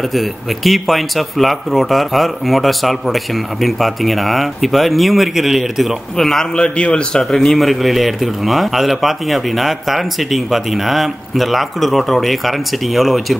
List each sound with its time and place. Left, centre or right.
0.1 s a man's voice: centre
6.1 s a man's voice: centre
6.5 s a man's voice: left
7.2 s a man's voice: centre